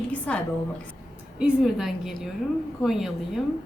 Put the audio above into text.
Bilgi sahibi olmak İzmir'den geliyorum, Konyalıyım.